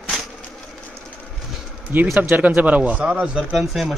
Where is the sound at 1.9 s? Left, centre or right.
Right.